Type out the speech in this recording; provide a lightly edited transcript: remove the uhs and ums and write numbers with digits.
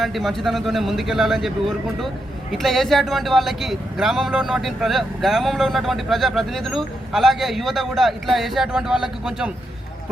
మంచితనంతోనే ముందుకెళ్లాలని చెప్పి కోరుకుంటూ, ఇట్లా చేసేటువంటి వాళ్ళకి గ్రామంలో ఉన్నటువంటి ప్రజా ప్రతినిధులు అలాగే యువత కూడా ఇట్లా చేసేటువంటి వాళ్ళకి కొంచెం.